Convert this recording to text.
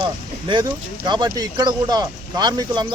లేదు. కాబట్టి ఇక్కడ కూడా కార్మికులందరూ.